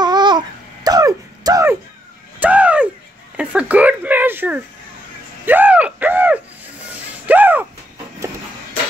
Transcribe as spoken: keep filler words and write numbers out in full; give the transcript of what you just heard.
Die! Die! Die! And for good measure! Yeah! Uh, yeah!